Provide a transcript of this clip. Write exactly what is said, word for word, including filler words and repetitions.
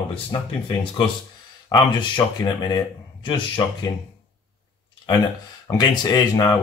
I'll be snapping things, 'cause I'm just shocking at minute, just shocking. And I'm getting to age now.